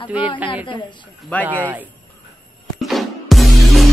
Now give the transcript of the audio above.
Bye guys.